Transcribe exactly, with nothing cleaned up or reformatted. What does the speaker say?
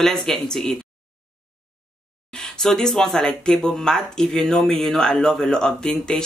Let's get into it. So these ones are like table mat. If you know me, you know I love a lot of vintage.